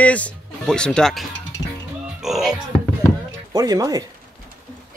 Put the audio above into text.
Bought you some duck. Oh. What have you made?